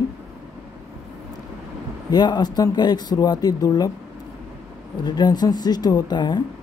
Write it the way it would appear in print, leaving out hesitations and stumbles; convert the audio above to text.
यह स्तन का एक शुरुआती दुर्लभ रिटेंशन सिस्ट होता है।